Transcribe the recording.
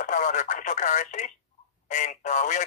some other cryptocurrencies. And we are